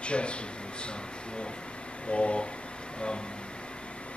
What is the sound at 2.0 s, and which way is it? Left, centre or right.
Speech, left.